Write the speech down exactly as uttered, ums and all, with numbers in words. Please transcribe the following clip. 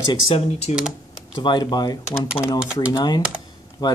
I take seventy-two divided by one point oh three nine divided